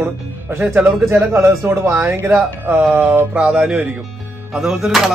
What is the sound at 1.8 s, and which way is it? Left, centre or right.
Speech, right.